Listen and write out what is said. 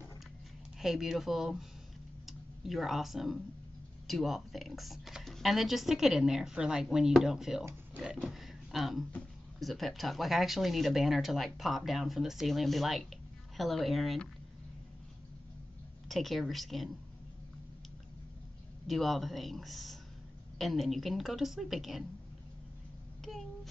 Hey, beautiful, you're awesome. Do all the things. And then just stick it in there for like when you don't feel good. It's a pep talk. Like I actually need a banner to like pop down from the ceiling and be like, hello, Erin. Take care of your skin. Do all the things. And then you can go to sleep again. Ding.